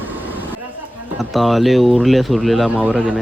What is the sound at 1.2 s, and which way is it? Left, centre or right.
Speech, centre.